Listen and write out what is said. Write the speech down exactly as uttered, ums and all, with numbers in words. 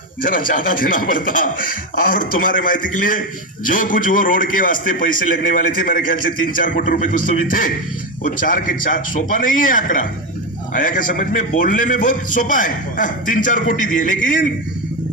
जरा ज्यादा देना पड़ता। और तुम्हारे माहिती के लिए, जो कुछ वो रोड के वास्ते पैसे लगने वाले थे, मेरे ख्याल से तीन चार कोटी रुपए कुछ तो भी थे, वो चार के चार। सोपा नहीं है आंकड़ा, आया क्या समझ में? बोलने में बहुत सोपा है, हाँ, तीन चार कोटी दिए, लेकिन।